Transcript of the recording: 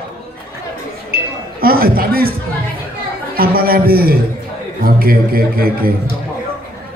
Ah, eh, tadi Abang Ade. Okey.